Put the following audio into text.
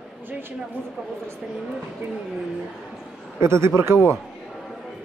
Женщина, музыка возраста не имеет, тем не менее. Это ты про кого?